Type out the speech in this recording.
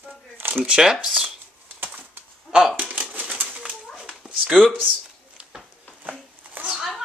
Some chips. Oh. Scoops.